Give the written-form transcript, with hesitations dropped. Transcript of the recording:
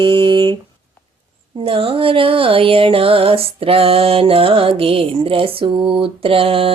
ನಾರಾಯಣಾಸ್ತ್ರ ನಾಗೇಂದ್ರ ಸೂತ್ರ.